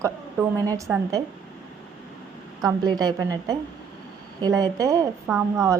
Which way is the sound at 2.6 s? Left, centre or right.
Centre.